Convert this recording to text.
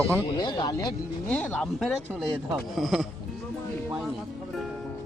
তখন। বলে গালে ডিম নিয়ে লাভ মেরে চলে যেতে হবে, উপায় নেই।